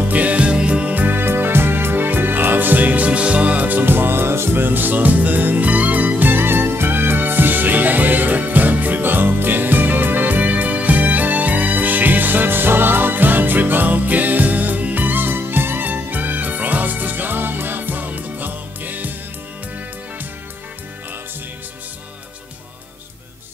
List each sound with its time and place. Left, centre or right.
0.1 s music: right